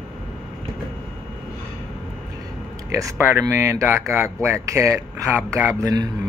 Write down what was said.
Got Spider-Man, Doc Ock, Black Cat, Hobgoblin,